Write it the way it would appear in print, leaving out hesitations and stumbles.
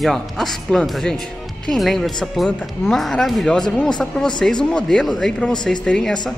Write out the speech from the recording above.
E ó, as plantas, gente. Quem lembra dessa planta maravilhosa? Eu vou mostrar pra vocês o modelo aí pra vocês terem essa